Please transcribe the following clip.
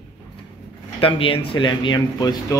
También se le habían puesto